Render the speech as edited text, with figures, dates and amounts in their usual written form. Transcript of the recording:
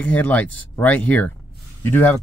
Headlights right here. You do have a